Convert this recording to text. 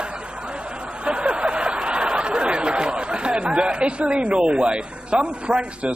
Brilliant lookalike. And Italy, Norway. Some pranksters.